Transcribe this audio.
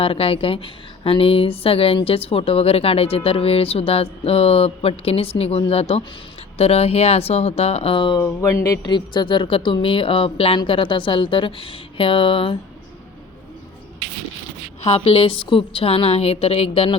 काय काय आणि सगळ्यांचेच फोटो वगैरे काढायचे, तर वेळसुद्धा पटकेनीच निघून जातो. तर हे असं होता वन डे ट्रिपचं. जर का तुम्ही प्लॅन करत असाल तर हा प्लेस खूप छान आहे, तर एकदा.